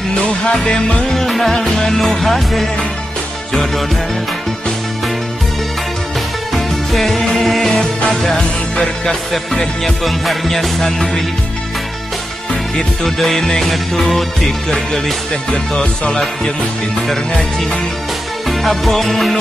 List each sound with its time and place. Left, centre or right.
0.1 s music: left
1.1 s music: centre
6.5 s music: centre
12.7 s music: centre
18.5 s music: centre